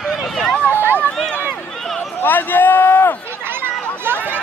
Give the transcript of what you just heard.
快啲！